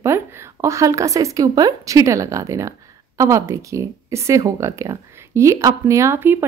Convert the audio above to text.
पर और हल्का सा इसके ऊपर छींटा लगा देना। अब आप देखिए इससे होगा क्या, ये अपने आप ही।